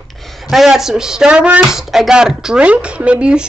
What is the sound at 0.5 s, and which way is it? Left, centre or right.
Speech, centre.